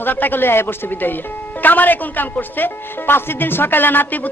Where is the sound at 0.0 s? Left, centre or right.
Left.